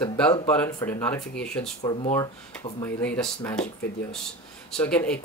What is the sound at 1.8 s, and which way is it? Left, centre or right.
Speech, centre.